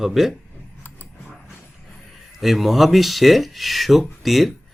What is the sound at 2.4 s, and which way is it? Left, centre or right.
Speech, centre.